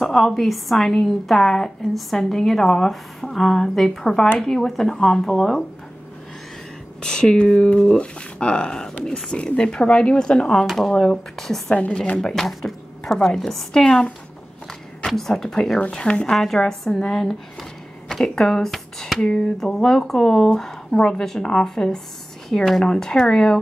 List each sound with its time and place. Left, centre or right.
0.0 s a woman's voice: centre
7.0 s a woman's voice: centre
10.7 s speech: centre
11.7 s speech: left
12.2 s a woman's voice: centre
15.0 s a woman's voice: centre
15.9 s speech: left
16.3 s speech: centre
19.2 s speech: centre
19.6 s a woman's voice: centre